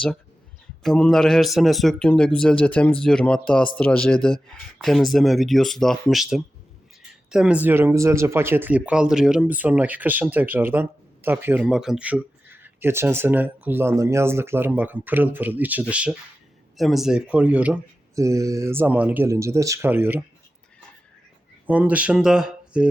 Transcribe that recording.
Ben bunları her sene söktüğümde güzelce temizliyorum. Hatta Astra J'de temizleme videosu da atmıştım. Temizliyorum, güzelce paketleyip kaldırıyorum. Bir sonraki kışın tekrardan takıyorum. Bakın şu geçen sene kullandığım yazlıklarım, bakın pırıl pırıl içi dışı. Temizleyip koyuyorum. Zamanı gelince de çıkarıyorum. Onun dışında